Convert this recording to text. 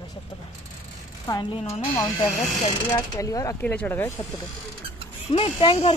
छत पे। फाइनली इन्होंने माउंट एवरेस्ट चढ़ लिया आज, पहली बार अकेले चढ़ गए छत पे। नहीं, टैंक भर।